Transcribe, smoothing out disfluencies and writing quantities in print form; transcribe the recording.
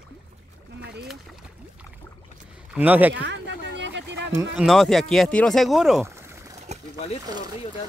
No, María. No, si aquí, anda, tenía que tirar. No, si aquí es tiro seguro. Igualito los ríos de